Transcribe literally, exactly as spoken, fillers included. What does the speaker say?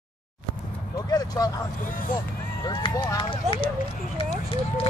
Go get it, Charlie. Alex, go get the ball. There's the ball, Alex. Go get it. These are actually pretty.